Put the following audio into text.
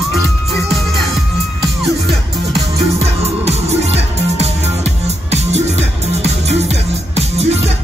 Take it with me now. Two step, two step, two step, two step, two step, two step.